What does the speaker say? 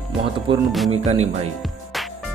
महत्वपूर्ण भूमिका निभाई।